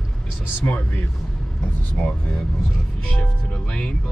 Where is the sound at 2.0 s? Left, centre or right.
Left.